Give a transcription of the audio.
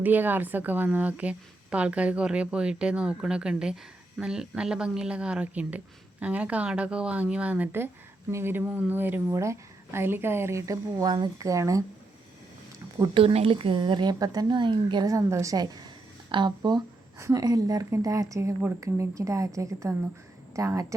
പുതിയ കാർസൊക്കെ വന്നതൊക്കെ ഇപ്പോൾ ആൾക്കാർ കുറേ പോയിട്ട് നോക്കണൊക്കെ ഉണ്ട്. നല്ല നല്ല ഭംഗിയുള്ള കാറൊക്കെ ഉണ്ട്. അങ്ങനെ കാർഡൊക്കെ വാങ്ങി വന്നിട്ട് പിന്നെ ഇവർ മൂന്ന് പേരും കൂടെ അതിൽ കയറിയിട്ട് പോകാൻ നിൽക്കുകയാണ്. കുട്ടൂനതിൽ കയറിയപ്പോൾ തന്നെ ഭയങ്കര സന്തോഷമായി. അപ്പോൾ എല്ലാവർക്കും ടാറ്റയൊക്കെ കൊടുക്കുന്നുണ്ട്. എനിക്ക് ടാറ്റയൊക്കെ തന്നു. ടാറ്റ.